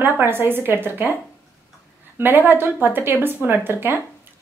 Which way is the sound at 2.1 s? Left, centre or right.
Right.